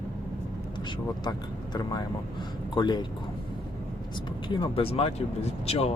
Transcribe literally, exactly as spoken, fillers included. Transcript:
Так що от так тримаємо колейку. Спокійно, без матів, без нічого.